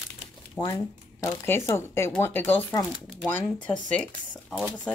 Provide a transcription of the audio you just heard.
1. Okay, so it goes from 1 to 6 all of a sudden.